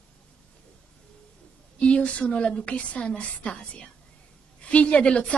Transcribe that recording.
Io sono la duchessa Anastasia, figlia dello zar.